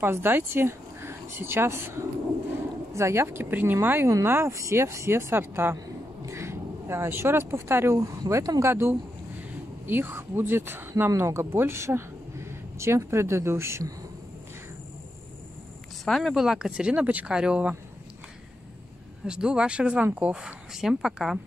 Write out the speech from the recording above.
Опоздайте. Сейчас заявки принимаю на все-все сорта. Я еще раз повторю, в этом году их будет намного больше, чем в предыдущем. С вами была Катерина Бочкарева. Жду ваших звонков. Всем пока.